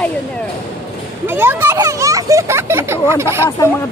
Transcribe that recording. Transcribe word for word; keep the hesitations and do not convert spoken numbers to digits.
Pioneer. Ayaw ka na. Ito, ang tataas ng mga.